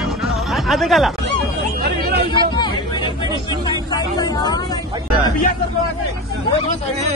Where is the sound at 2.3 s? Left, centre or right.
Centre.